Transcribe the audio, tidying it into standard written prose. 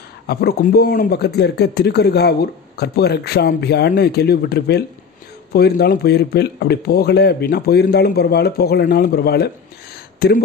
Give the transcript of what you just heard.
அப்புறம் கும்பகோணம் பக்கத்தில் இருக்க திருக்கருகாவூர் கற்பகரக்ஷாம்பிகான்னு கேள்விப்பட்டிருப்பேன். போயிருந்தாலும் போயிருப்பேன். அப்படி போகலை அப்படின்னா போயிருந்தாலும் பரவாயில்ல, போகலைன்னாலும் பரவாயில்ல, திரும்ப.